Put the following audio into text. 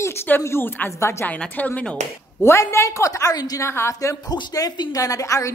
Dem use as vagina? Tell mi now. When dem cut orange inna half, dem push dem finger inna di orange.